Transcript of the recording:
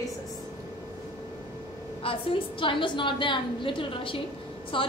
Since time is not there, I'm little rushing. Sorry.